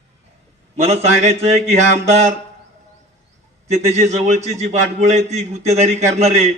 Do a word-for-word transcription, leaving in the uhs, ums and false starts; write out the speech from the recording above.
मला सांगायचं आहे की ह्या आमदार ते त्याची जवळची जी बाटगुळ आहे ती गुत्तेदारी करणारे.